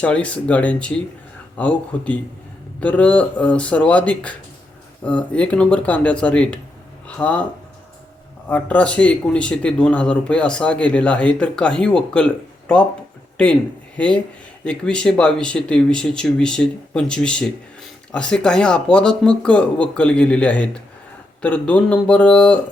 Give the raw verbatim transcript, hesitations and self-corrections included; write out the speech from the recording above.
चाळीस गाड्यांची आवक होती. तर अ, सर्वाधिक अ, एक नंबर कांद्याचा रेट हा अठराशे, एकोणीसशे ते दोन हजार रुपये असा गेलेला आहे. तर काही वक्कल टॉप टेन हे एकवीसशे, बावीसशे, तेवीसशे, चोवीसशे, पंचवीसशे असे काही अपवादात्मक वक्कल गेलेले आहेत. तर दोन नंबर.